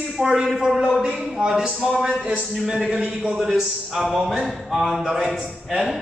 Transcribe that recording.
For uniform loading, this moment is numerically equal to this moment on the right end.